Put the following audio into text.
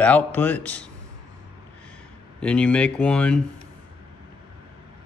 Outputs, then you make one.